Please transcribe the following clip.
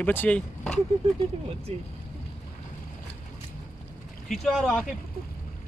बच्ची आई। बच्ची खींचो यार आके।